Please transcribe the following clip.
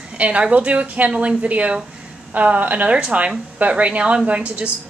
And I will do a candling video another time, but right now I'm going to just